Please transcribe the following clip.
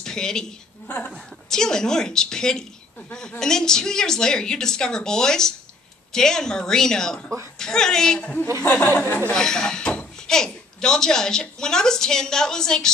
Pretty. Teal and orange, pretty. And then 2 years later, you discover boys, Dan Marino, pretty. Hey, don't judge. When I was 10, that was an